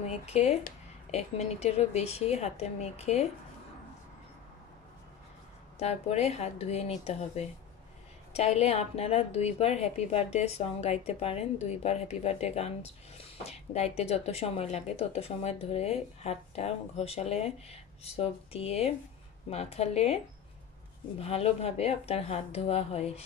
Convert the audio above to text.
মেখে 1 মিনিটেরও বেশি হাতে মেখে তারপরে হাত ধুয়ে নিতে হবে। চাইলে আপনারা দুইবার happy birthday song গাইতে পারেন। দুইবার হ্যাপি বার্থডে গান গাইতে যত সময় লাগে তত সময় ধরে হাতটা ঘষালে, সোপ দিয়ে মাখালে ভালোভাবে আপনার হাত ধোয়া হয়।